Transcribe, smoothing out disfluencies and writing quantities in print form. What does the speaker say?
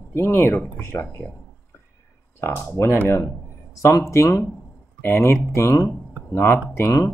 thing에 이렇게 표시를 할게요. 자, 뭐냐면 something, anything, nothing.